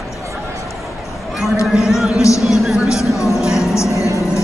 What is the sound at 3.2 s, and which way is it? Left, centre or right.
Music, left.